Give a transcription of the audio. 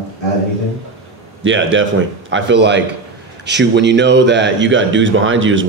Add anything? Yeah, definitely. I feel like, shoot, when you know that you got dudes behind you as